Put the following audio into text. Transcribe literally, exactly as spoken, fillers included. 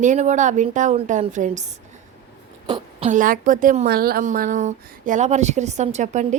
నేను కూడా వింటూ ఉంటాను ఫ్రెండ్స్. లేకపోతే మళ్ళీ మనం ఎలా పరిష్కరిస్తాం చెప్పండి.